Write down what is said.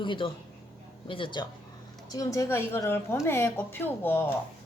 여기도 맺었죠. 지금 제가 이거를 봄에 꽃 피우고.